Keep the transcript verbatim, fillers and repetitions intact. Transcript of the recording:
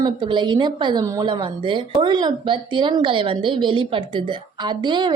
அமைப்புகளை இணைப்பதன் மூலம் வந்து தொழில்நுட்ப திறன்களை வந்து வெளிப்படுத்துது. அதே.